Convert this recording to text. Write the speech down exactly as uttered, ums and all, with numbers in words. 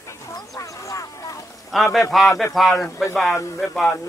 อ่าไปผ่านไปผ่านไปบานไปผ่าน